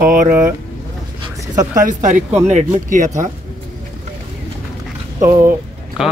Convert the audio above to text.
और 27 तारीख को हमने एडमिट किया था। तो।